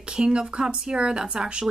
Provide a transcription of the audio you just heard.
King of Cups here. That's actually